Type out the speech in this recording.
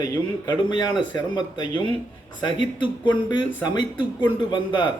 கடுமையான சிரமத்தையும் சகித்து கொண்டு சமைத்து கொண்டு வந்தார்.